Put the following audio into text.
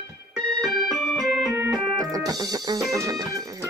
(no speech)